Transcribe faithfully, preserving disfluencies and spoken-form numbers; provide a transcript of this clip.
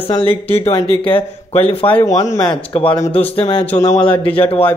League T twenty के qualify one match के बारे में। दूसरे मैच होने वाला है डिजर्ट।